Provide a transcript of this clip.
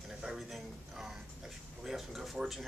And if everything, if we have some good fortune.